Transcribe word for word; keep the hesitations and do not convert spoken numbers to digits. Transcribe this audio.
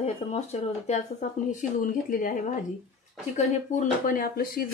ह्याचं मॉइश्चर होतं, त्याचंच आपण हे शिजवून घेतलेली आहे भाजी. चिकन हे पूर्णपणे आपलं शिज.